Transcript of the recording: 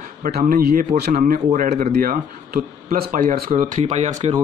But हमने ये portion हमने और ऐड कर दिया तो plus pi are square, तो 3 पाई are square हो।